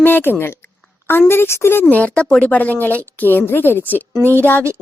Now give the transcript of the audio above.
മേഘങ്ങൾ. അന്തരീക്ഷത്തിലെ നേർത്ത പൊടിപടലങ്ങളെ കേന്ദ്രീകരിച്ച് നീരാവി